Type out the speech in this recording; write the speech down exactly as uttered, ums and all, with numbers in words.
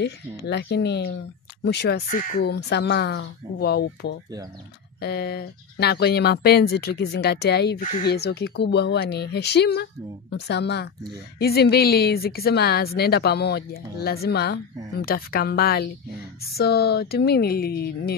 Lakini mwisho wa siku msamaha huwa upo. Yeah. Eh, na kwenye mapenzi tukizingatia hivi, kigezo kikubwa huwa ni heshima, Mm. msamaha. Ndio. Hizi mbili zikisema zinaenda pamoja, lazima mtafika mbali. Mm. So to me nili,